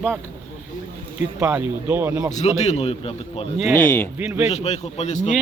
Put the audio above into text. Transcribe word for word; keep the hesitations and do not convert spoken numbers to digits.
Бак підпалюю, до нема З людиною прям підпалює. Ні, Ні. Він же ж він вийшов. поїхав поліз. Ні.